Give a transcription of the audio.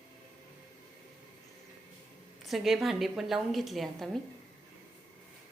सगळे भांडे पण लावून घेतले आता मी.